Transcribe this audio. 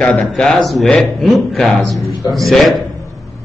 Cada caso é um caso, Justamente. Certo?